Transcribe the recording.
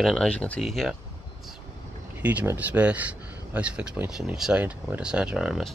And as you can see here, huge amount of space, Isofix points on each side with a center armrest.